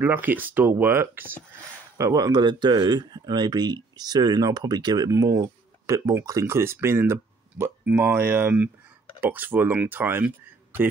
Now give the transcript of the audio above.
Lucky it still works. But what I'm going to do, maybe soon, I'll probably give it a bit more clean, because it's been in my box for a long time.